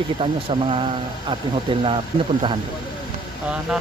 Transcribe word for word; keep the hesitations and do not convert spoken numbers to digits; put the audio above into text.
Kita nyo sa mga ating hotel na pinupuntahan. Uh,